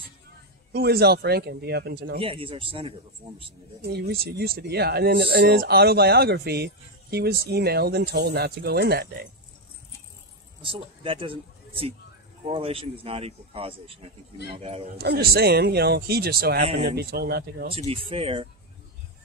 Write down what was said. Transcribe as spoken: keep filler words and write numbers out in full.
Who is Al Franken? Do you happen to know? Yeah, he's our senator, or former senator. He used to, used to be, yeah. And then in his autobiography, he was emailed and told not to go in that day. So that doesn't see, correlation does not equal causation. I think you know that old. I'm just saying, you know, he just so happened to be told not to go. To be fair,